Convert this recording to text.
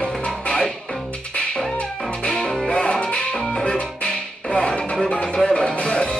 Five, 5, 6, 5, 6, 7, 8.